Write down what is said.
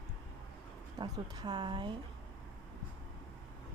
หลักสุดท้าย